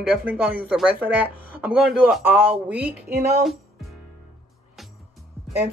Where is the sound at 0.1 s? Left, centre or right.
Centre.